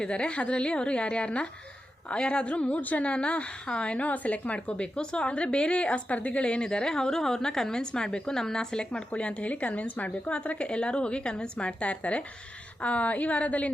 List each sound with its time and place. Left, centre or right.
0.0 s a woman's voice: left